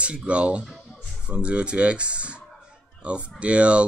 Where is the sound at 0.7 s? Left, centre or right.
Centre.